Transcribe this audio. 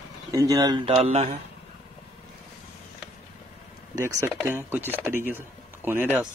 Engine oil डालना है, देख सकते हैं कुछ इस तरीके से कोने।